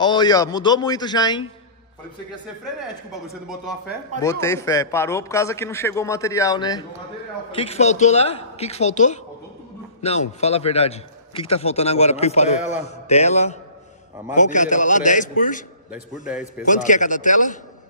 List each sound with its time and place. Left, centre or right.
0.0 s a man's voice: centre
2.6 s a man's voice: centre; by 15.6 s left
15.9 s speech: centre
16.6 s a woman's voice: left